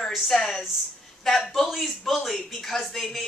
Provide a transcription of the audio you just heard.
Says that bullies bully because they may.